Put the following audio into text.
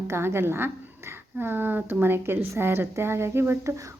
ಆಗಲ್ಲ, ತುಂಬಾ ಕೆಲಸ ಇರುತ್ತೆ. ಹಾಗಾಗಿ ಬಟ್.